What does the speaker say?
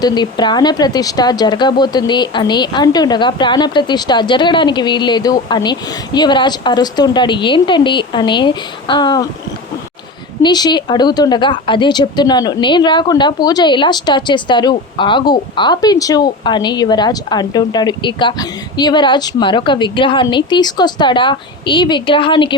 ప్రాణప్రతిష్ఠ జరగబోతుంది అని అంటుండగా ప్రాణప్రతిష్ఠ జరగడానికి వీల్లేదు అని యువరాజ్ అరుస్తుంటాడు. ఏంటండి అని నిషి అడుగుతుండగా అదే చెప్తున్నాను, నేను రాకుండా పూజ ఎలా స్టార్ట్ చేస్తారు, ఆగు ఆపించు అని యువరాజ్ అంటుంటాడు. ఇక యువరాజ్ మరొక విగ్రహాన్ని తీసుకొస్తాడా? ఈ విగ్రహానికి